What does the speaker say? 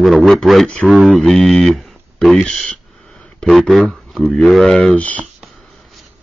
I'm going to whip right through the base paper. Gutierrez.